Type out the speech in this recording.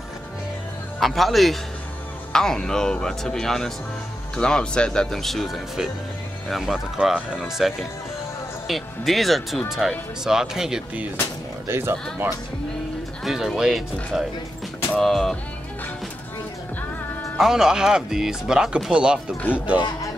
I'm probably, I don't know, but to be honest, because I'm upset that them shoes ain't fit me, and I'm about to cry in a second. These are too tight, so I can't get these anymore. These off the mark. These are way too tight. I don't know, I have these, but I could pull off the boot though.